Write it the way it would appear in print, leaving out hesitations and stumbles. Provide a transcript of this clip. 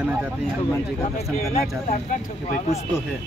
जाना चाहते हैं, हनुमान जी का दर्शन करना चाहते हैं कि भाई कुछ तो है।